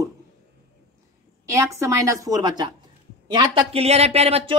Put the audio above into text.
X minus 4 बचा। यहां तक क्लियर है प्यारे बच्चों?